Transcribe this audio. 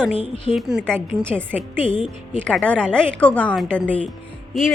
హీట్ని తగ్గించే శక్తి ఈ కటోరాలో ఎక్కువగా ఉంటుంది. ఈ